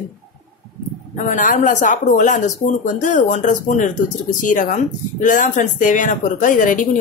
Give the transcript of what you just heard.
நம்ம நார்மலாக சாப்பிடுவோம்ல, அந்த ஸ்பூனுக்கு வந்து 1.5 ஸ்பூன் எடுத்து வச்சிருக்கு சீரகம். இவ்வளோதான் ஃப்ரெண்ட்ஸ் தேவையான பொருட்கள். இதை ரெடி பண்ணி.